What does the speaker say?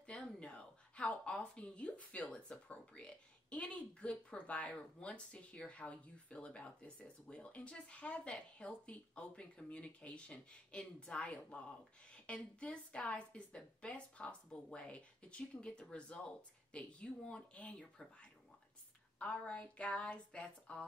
Them know how often you feel it's appropriate. Any good provider wants to hear how you feel about this as well, and just have that healthy, open communication and dialogue. And this, guys, is the best possible way that you can get the results that you want and your provider wants. All right, guys, that's all.